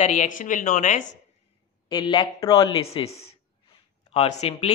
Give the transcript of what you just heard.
The reaction will known as electrolysis, or simply